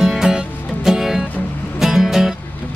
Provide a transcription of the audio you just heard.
(no speech)